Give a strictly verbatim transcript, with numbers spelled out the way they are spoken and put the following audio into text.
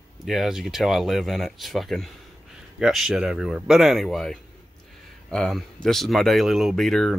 Yeah, as you can tell, I live in it. It's fucking got shit everywhere. But anyway, um, this is my daily little beater.